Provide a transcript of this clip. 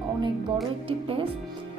অনেক বড় একটি প্লেস।